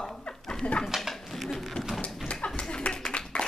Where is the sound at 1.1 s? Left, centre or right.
Centre.